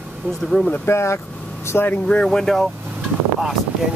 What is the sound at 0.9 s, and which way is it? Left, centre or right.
Speech, left.